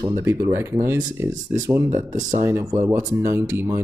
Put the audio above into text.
One that people recognize is this one, that the sine of, well, what's 90 minus